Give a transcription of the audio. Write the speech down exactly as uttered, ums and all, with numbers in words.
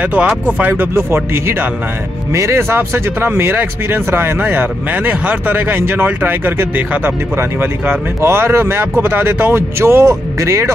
तो आपको five W forty ही डालना है। मेरे हिसाब से जितना मेरा एक्सपीरियंस रहा है ना यार, मैंने हर तरह का engine oil try करके देखा था अपनी पुरानी वाली कार में, और मैं आपको बता देता हूँ जो ग्रेड।